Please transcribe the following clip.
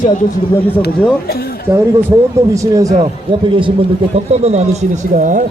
하죠, 지금 여기서, 그죠? 자, 그리고 소원도 비시면서 옆에 계신 분들께 덕담도 나누시는 시간.